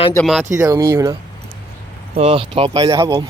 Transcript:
จะมาที่เดียวมีอยู่นะ เออต่อไปเลยครับผม